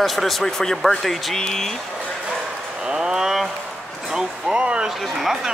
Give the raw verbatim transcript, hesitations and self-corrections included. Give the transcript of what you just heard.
For this week for your birthday, G? Uh, so far it's just nothing.